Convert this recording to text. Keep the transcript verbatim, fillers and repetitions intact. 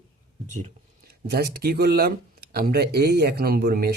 zero. Just কী করলাম আমরা? এই এক নম্বর মেশ।